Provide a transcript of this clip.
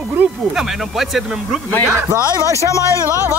Grupo. Não, mas não pode ser do mesmo grupo, brigar? Vai chamar ele lá, vai.